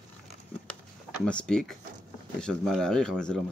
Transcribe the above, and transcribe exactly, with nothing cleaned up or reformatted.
מספיק. יש עוד מה להאריך, אבל זה לא מספיק.